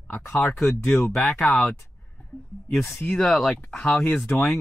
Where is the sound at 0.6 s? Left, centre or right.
Centre.